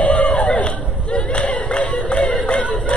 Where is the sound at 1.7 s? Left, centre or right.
Left.